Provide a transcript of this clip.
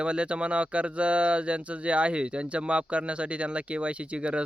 म्हणल्याचं म्हणा कर्ज ज्यांचं जे आहे त्यांचं माफ करण्यासाठी त्यांना KYCची गरज.